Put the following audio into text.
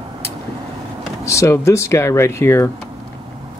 So this guy right here